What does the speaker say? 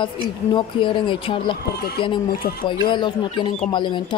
Y no quieren echarlas porque tienen muchos polluelos, no tienen cómo alimentar.